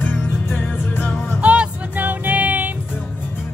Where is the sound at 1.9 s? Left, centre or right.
Right.